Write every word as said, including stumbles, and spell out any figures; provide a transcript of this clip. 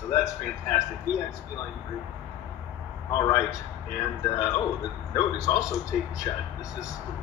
So that's fantastic. V X Feline Group. All right. And, uh, oh, the note is also taped shut. This is